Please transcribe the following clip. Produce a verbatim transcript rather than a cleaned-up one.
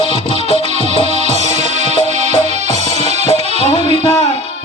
ওহ পিতা।